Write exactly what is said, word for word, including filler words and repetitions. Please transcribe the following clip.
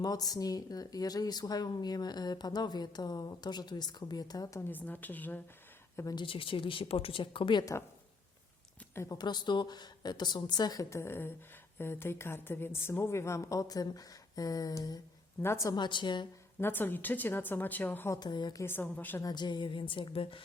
Mocni. Jeżeli słuchają mnie e, panowie, to to, że tu jest kobieta, to nie znaczy, że będziecie chcieli się poczuć jak kobieta. E, Po prostu e, to są cechy te, e, tej karty, więc mówię Wam o tym, e, na co macie, na co liczycie, na co macie ochotę, jakie są Wasze nadzieje, więc jakby.